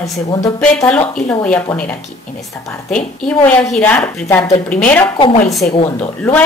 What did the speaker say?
El segundo pétalo y lo voy a poner aquí en esta parte y voy a girar tanto el primero como el segundo. Luego